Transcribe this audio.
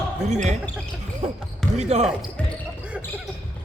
느리네. 느리다.